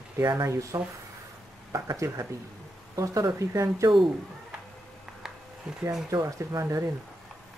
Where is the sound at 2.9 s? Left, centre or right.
Right.